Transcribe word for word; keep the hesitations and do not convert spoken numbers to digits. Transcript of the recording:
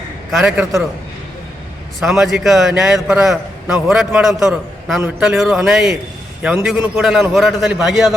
ಕಾರ್ಯಕರ್ತರು, ಸಾಮಾಜಿಕ ನ್ಯಾಯದ ಪರ ನಾವು ಹೋರಾಟ ಮಾಡೋಂಥವ್ರು. ನಾನು ವಿಠ್ಠಲ್ ಹೇರೂರು ಅನುಯಾಯಿ, ಎಂದಿಗೂ ಕೂಡ ನಾನು ಹೋರಾಟದಲ್ಲಿ ಭಾಗಿಯಾದ.